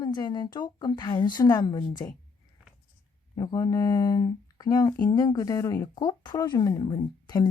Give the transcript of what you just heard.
문제는 조금 단순한 문제. 요거는 그냥 있는 그대로 읽고 풀어주면 됩니다.